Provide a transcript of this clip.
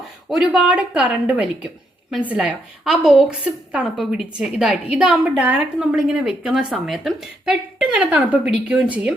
ഒരുപാട് കറണ്ട് വലിക്കും, മനസ്സിലായോ? ആ ബോക്സ് തണുപ്പ് പിടിച്ച് ഇതായിട്ട്, ഇതാകുമ്പോൾ ഡയറക്റ്റ് നമ്മളിങ്ങനെ വെക്കുന്ന സമയത്തും പെട്ടെന്ന് തന്നെ തണുപ്പ് പിടിക്കുകയും ചെയ്യും.